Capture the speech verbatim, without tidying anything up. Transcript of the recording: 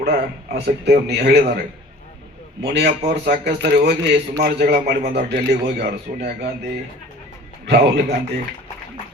ಕೂಡ ಆಸಕ್ತಿಯನ್ನು ಹೇಳಿದ್ದಾರೆ. ಮುನಿಯಪ್ಪ ಅವರು ಸಾಕಷ್ಟು ಸರಿ ಹೋಗಿ ಸುಮಾರು ಜಗಳ ಮಾಡಿ ಬಂದವರು ಡೆಲ್ಲಿಗೆ ಹೋಗಿ ಅವರು, ಸೋನಿಯಾ ಗಾಂಧಿ, ರಾಹುಲ್ ಗಾಂಧಿ.